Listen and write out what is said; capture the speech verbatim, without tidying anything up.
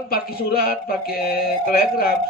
Pakai surat, pakai telegram.